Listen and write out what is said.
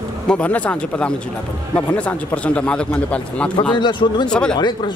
म भन्न चाहन्छु प्रधानमन्त्रीलाई पनि, म भन्न चाहन्छु प्रचण्ड, माधव कुमार नेपाल, झलनाथ खनाल, हरेक।